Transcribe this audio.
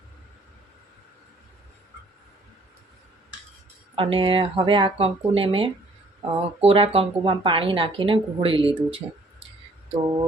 અને હવે આ કંકુને મેં કોરા કંકુમાં પાણી નાખીને ઘોળી લીધું છે. તો